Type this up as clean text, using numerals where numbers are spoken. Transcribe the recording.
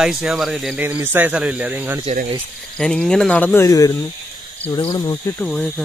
Guys, ഞാൻ പറഞ്ഞില്ലേ എന്റെ കയ്യിൽ മിസ്സായ സ്ഥലമില്ലേ, അത് ഞാൻ കാണിച്ചു തരാം ഗൈസ്. ഞാൻ ഇങ്ങനെ നടന്നു വരുമായിരുന്നു, ഇവിടെ കൂടെ നോക്കിയിട്ട് പോയേക്കാം.